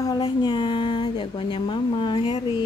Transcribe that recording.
Olehnya jagoannya Mama Heri.